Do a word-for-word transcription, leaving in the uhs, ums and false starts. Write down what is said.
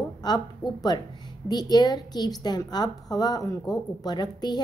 Up, ऊपर। The air keeps them up, हवा उनको ऊपर रखती है।